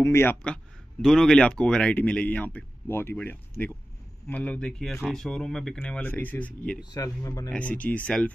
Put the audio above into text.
भी आपका, दोनों के लिए आपको वैरायटी मिलेगी यहाँ पे, बहुत ही बढ़िया। देखो मतलब देखिए ऐसे शोरूम में बिकने वाले पीसेस ये सेल्फ में बने ऐसी चीज सेल्फ।